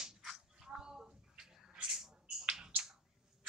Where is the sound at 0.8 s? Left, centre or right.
Right.